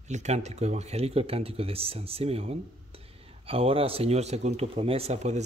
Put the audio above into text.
El cántico evangélico, el cántico de San Simeón. Ahora, Señor, según tu promesa, puedes